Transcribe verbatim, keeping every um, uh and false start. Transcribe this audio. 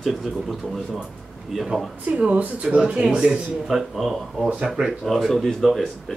这个这个不同的是吗？一样的吗？这个我是这个宠物宠物练习。它哦。哦，separate。哦，so this dog is.